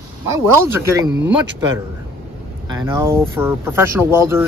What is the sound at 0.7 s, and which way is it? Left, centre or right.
Speech, centre.